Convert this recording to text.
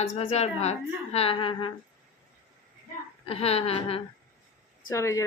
মাছ ভাজা আর ভাত। হ্যাঁ হ্যাঁ হ্যাঁ হ্যাঁ হ্যাঁ হ্যাঁ, চলো। এই যে।